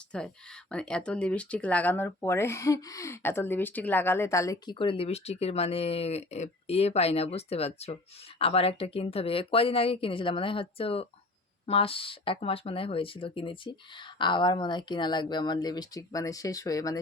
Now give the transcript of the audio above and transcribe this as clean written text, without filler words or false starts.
হয়। মানে এত লিপস্টিক লাগানোর পরে, এত লিপস্টিক লাগালে তাহলে কি করে লিপস্টিকের মানে ইয়ে পাই না, বুঝতে পারছো? আবার একটা কিনতে হবে। কয়দিন আগে কিনেছিলাম, মনে হয় হচ্ছে এক মাস মনে হয় হয়েছিল কিনেছি। আবার মনে হয় কেনা লাগবে আমার লিপস্টিক, মানে শেষ হয়ে মানে।